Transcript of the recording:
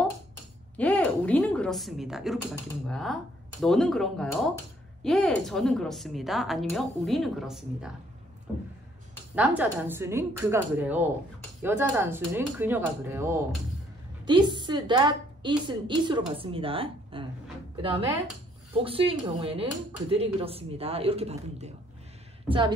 예, 우리는 그렇습니다. 이렇게 바뀌는 거야. 너는 그런가요? 예, 저는 그렇습니다. 아니면 우리는 그렇습니다. 남자 단수는 그가 그래요. 여자 단수는 그녀가 그래요. This, that, it은 it으로 받습니다. 그 다음에 복수인 경우에는 그들이 그렇습니다. 이렇게 받으면 돼요. 자,